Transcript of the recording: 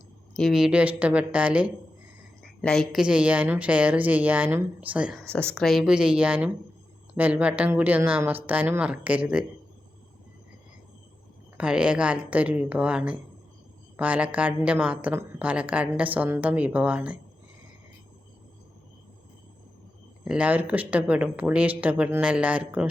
ഈ വീഡിയോ ഇഷ്ടപ്പെട്ടാൽ ലൈക്ക് ചെയ്യാനും ഷെയർ ചെയ്യാനും സബ്സ്ക്രൈബ് ചെയ്യാനും ബെൽ ബട്ടൺ കൂടി ഒന്ന് അമർത്താനും മറക്കരുത്. പഴയ കാലത്തൊരു വിഭവമാണ്, പാലക്കാടിന്റെ മാത്രം, പാലക്കാടിന്റെ സ്വന്തം വിഭവമാണ്. എല്ലാവർക്കും ഇഷ്ടപ്പെടും. പുളി ഇഷ്ടപ്പെടുന്ന എല്ലാവർക്കും.